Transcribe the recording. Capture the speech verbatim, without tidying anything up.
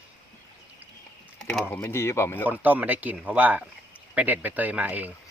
จมูกผมไม่ดีหรือเปล่าไม่รู้ คนต้มมันได้กลิ่นเพราะว่าไปเด็ดใบเตยมาเอง